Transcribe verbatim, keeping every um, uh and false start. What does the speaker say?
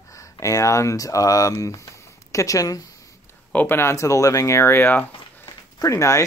And um, kitchen, open onto the living area. Pretty nice.